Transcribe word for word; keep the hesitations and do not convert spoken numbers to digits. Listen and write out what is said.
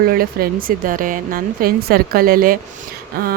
ಒಳ್ಳೊಳ್ಳೆ ಫ್ರೆಂಡ್ಸ್ ಇದ್ದಾರೆ. ನನ್ನ ಫ್ರೆಂಡ್ಸ್ ಸರ್ಕಲಲ್ಲೇ.